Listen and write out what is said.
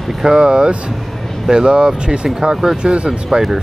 Because they love chasing cockroaches and spiders.